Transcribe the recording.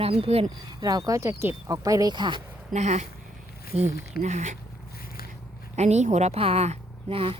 เพื่อนเราก็จะเก็บออกไปเลยค่ะนะคะ นี่นะคะ อันนี้โหระพานะคะ